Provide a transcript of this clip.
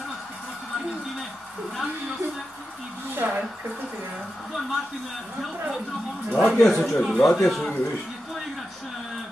Šta, kako ti ga? Vratio se čovječ, vratio se u igru, viš. Je to igrač.